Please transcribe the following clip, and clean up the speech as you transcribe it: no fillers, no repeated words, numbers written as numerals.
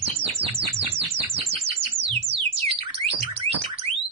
(no speech)